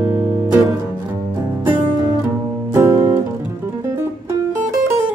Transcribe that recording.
(no speech)